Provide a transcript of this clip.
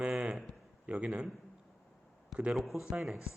여기는 그대로 코사인 x.